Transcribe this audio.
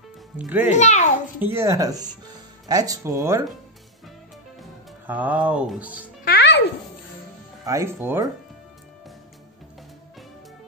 Grape. Glass. Yes. H for house. House. I for?